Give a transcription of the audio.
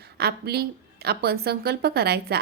आपण संकल्प करायचा.